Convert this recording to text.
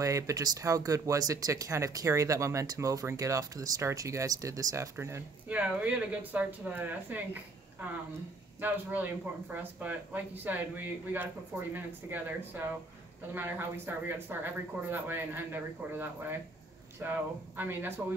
But just how good was it to kind of carry that momentum over and get off to the start you guys did this afternoon? Yeah, we had a good start today. I think that was really important for us, but like you said, we got to put 40 minutes together, so it doesn't matter how we start, we got to start every quarter that way and end every quarter that way. So, I mean, that's what we